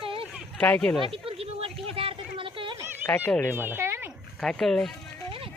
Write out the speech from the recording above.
काय केलं? ती पोरगी बी ओढते, ह्याचा अर्थ तुम्हाला कळलं नाही? काय कळलंय मला? कळलं नाही? काय कळलंय? कळलं नाही.